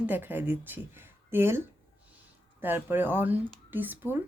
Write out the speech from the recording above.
দেখাই দিচ্ছি। তেল, তারপরে 1 টিস্পুন।